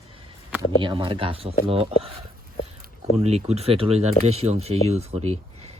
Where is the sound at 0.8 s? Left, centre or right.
Centre.